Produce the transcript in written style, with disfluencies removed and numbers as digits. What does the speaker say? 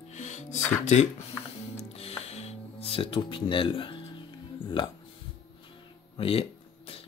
C'était cette opinel là. Vous voyez?